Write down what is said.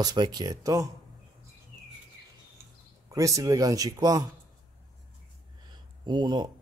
Specchietto, questi due ganci qua, uno.